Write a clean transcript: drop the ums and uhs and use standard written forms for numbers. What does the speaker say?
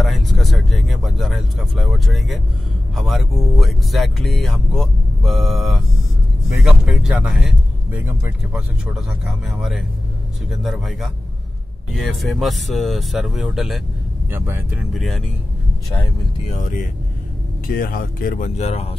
Hills का side जाएंगे, Banjara hills का फ्लाईओवर चढ़ेंगे। हमारे को एग्जैक्टली हमको बेगमपेट जाना है। बेगमपेट के पास एक छोटा सा काम है हमारे सिकंदर भाई का। ये फेमस सर्वे होटल है, यहाँ बेहतरीन बिरयानी चाय मिलती है। और ये केयर बंजारा।